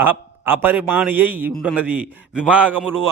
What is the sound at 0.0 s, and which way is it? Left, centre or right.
A man's voice, centre.